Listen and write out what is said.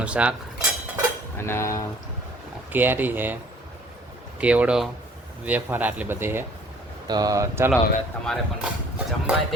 શાક અને કેરી છે, કેવડો, વેફર આટલી બધી છે. તો ચલો, હવે તમારે પણ જમવા.